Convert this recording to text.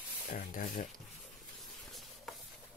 Даже.